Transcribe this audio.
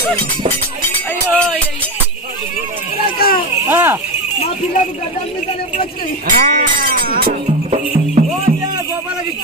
అయ్యో. మా పిల్లలకు గడ్డలు మీసాలు ఎప్పుడు వచ్చినాయి? గోపాలకృష్ణ.